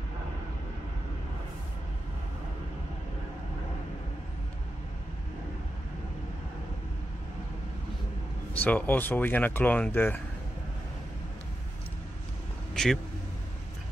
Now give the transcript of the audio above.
So also we're gonna clone the chip.